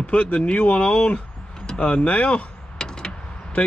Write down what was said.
Put the new one on now. Take